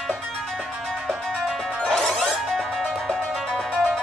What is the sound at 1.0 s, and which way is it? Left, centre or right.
Music, centre.